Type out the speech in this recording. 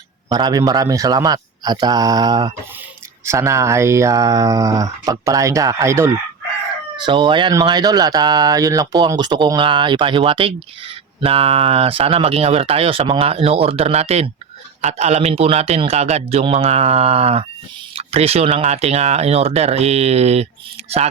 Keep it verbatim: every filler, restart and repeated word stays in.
Maraming maraming salamat at ah, sana ay ah, pagpalain ka, idol. So ayan mga idol, at ah, yun lang po ang gusto kong ah, ipahiwatig na sana maging aware tayo sa mga ino-order natin at alamin po natin kaagad yung mga presyo ng ating ah, in-order. Eh, sa